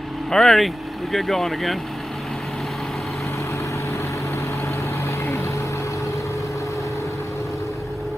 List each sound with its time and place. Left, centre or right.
0.3 s speech: centre
5.2 s vehicle: left